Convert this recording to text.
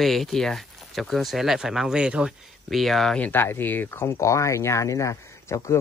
Về thì cháu Cương sẽ lại phải mang về thôi. Vì hiện tại thì không có ai ở nhà nên là cháu Cương.